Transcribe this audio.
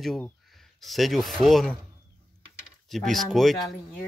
Acende o forno de biscoito.